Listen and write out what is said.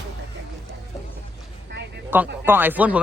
กล้องไอโฟนผม